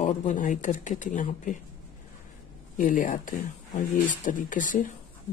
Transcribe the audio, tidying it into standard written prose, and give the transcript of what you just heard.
और बुनाई करके तो यहाँ पे ये ले आते हैं और ये इस तरीके से।